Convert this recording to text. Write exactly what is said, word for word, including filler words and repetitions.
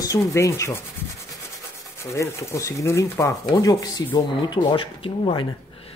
Um dente, ó. Tá vendo? Tô conseguindo limpar. Onde oxidou muito, lógico que não vai, né?